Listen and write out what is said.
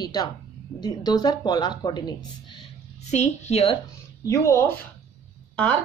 Theta. Those are polar coordinates. See here, u of r.